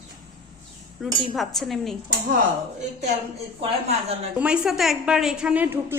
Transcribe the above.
রুটি ভাজছেন এমনি? হ্যাঁ, এই তেল এই কড়াই মাজা লাগে। রুমাইসা তো একবার এখানে ঢুকলে।